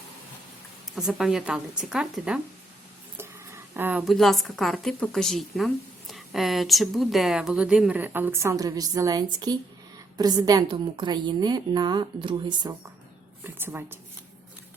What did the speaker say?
Запам'ятали ці карти, да? Будь ласка, карти, покажіть нам, чи буде Володимир Олександрович Зеленський президентом України на другий срок працювати.